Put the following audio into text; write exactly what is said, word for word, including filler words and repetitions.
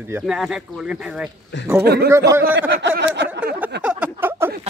দিয়া। নাই নাই, ক'বলগীয়া নাই ভাই। ক'বলগীয়া নাই।